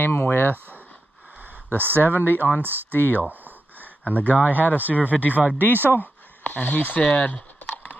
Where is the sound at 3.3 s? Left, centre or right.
Right.